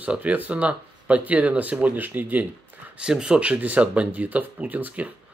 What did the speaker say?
Соответственно, потери на сегодняшний день 760 бандитов путинских.